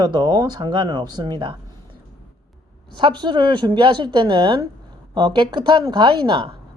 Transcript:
상관은 없습니다. 삽수를 준비하실 때는 깨끗한 가위나